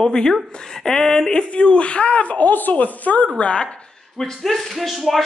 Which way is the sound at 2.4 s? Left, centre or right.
Left.